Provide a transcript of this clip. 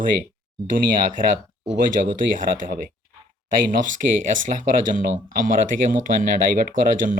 হয়ে দুনিয়া আখেরাত উভয় জগতেই হারাতে হবে। তাই নফসকে এসলাহ করার জন্য, আম্মারা থেকে মুতমাইন্না ডাইভার্ট করার জন্য।